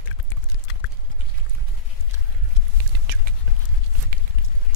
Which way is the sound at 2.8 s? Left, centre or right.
Right.